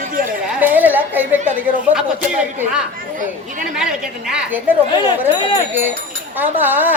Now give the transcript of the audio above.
மேல கை வைக்காதீங்க, ரொம்ப அப்ப கீழே வைக்கட்டுமா? இதானே மேல வைக்கிறதுங்க. என்ன ரொம்ப ஓவரா பண்றீங்க? ஆமா.